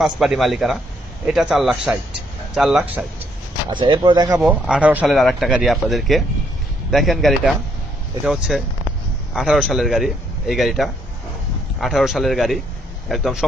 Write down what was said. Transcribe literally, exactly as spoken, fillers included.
First party মালিকানা। এটা চার লাখ ষাট, চার লাখ ষাট। আচ্ছা, এরপরে দেখাবো আঠারো সালের আর একটা গাড়ি আপনাদেরকে। দেখেন গাড়িটা, এটা হচ্ছে আঠারো সালের গাড়ি। এই গাড়িটা আঠারো সালের গাড়ি, একদম।